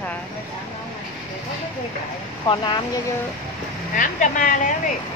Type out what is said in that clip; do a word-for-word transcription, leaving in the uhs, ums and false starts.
ขอน้ำเยอะ น้ำจะมาแล้วนี่